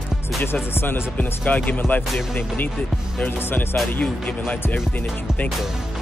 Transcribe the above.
So just as the sun is up in the sky giving life to everything beneath it, there is a sun inside of you giving life to everything that you think of.